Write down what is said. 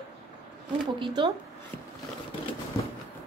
Un poquito.